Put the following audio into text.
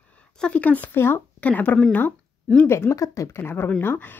صافي كنصفيها، كنعبر منها من بعد ما كطيب، كنعبر منها.